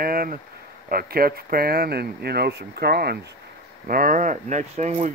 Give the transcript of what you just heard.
A catch pan, and, you know, some cons. All right, next thing we